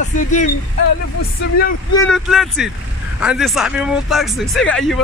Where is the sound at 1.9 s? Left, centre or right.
Centre.